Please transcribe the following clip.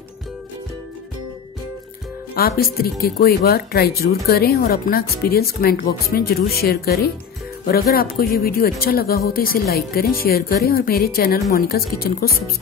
आप इस तरीके को एक बार ट्राई जरूर करें और अपना experience comment box में जरूर शेयर करें। और अगर आपको ये वीडियो अच्छा लगा हो तो इसे लाइक करें, शेयर करें और मेरे चैनल मोनिका's किचन को सब्सक्राइब।